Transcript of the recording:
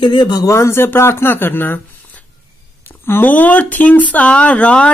के लिए भगवान से प्रार्थना करना। More things are wrought.